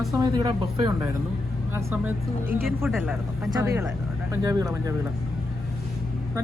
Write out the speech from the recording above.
ആ സമയത്ത് ഇവിടെ ബഫേ ഉണ്ടായിരുന്നു. ആ സമയത്ത് ഇന്ത്യൻ ഫുഡ് അല്ലായിരുന്നു, പഞ്ചാബികളായിരുന്നു അവിടെ. പഞ്ചാബികളാ.